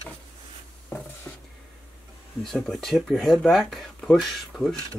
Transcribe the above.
You simply tip your head back, push, push.